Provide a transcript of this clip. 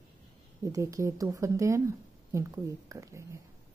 ये देखिए दो फंदे हैं ना, इनको एक कर लेंगे।